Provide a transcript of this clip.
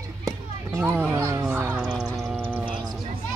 Ah.